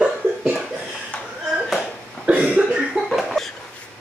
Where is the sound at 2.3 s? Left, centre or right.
Centre.